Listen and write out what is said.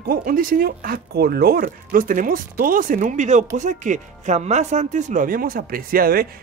Un diseño a color. Los tenemos todos en un video, cosa que jamás antes lo habíamos apreciado, ¿eh?